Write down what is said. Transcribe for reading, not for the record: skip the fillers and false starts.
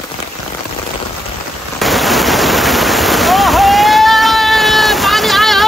ओहो, पानी आयो।